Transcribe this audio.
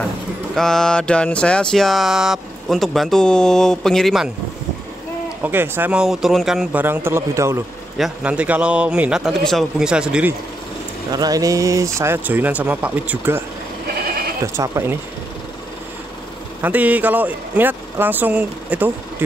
Dan saya siap untuk bantu pengiriman. Oke, saya mau turunkan barang terlebih dahulu ya. Nanti kalau minat nanti bisa hubungi saya sendiri. Karena ini saya joinan sama Pak Wid juga. Udah capek ini. Nanti kalau minat langsung itu di